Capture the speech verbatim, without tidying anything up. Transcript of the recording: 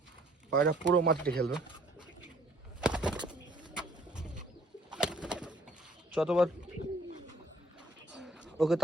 পায়রা পুরো মাটিতে খেলবে। যতবার ওকে।